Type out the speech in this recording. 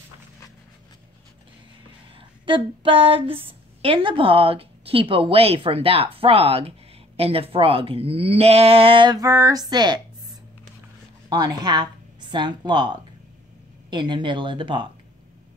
The bugs in the bog keep away from that frog, and the frog never sits on a half-sunk log in the middle of the bog.